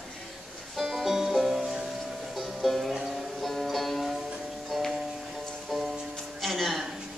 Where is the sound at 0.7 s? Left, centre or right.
Centre.